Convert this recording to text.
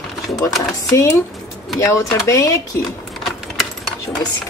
Deixa eu botar assim. E a outra bem aqui. Deixa eu ver se